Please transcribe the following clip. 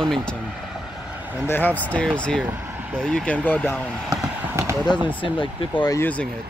Bloomington, and they have stairs here that you can go down. But it doesn't seem like people are using it.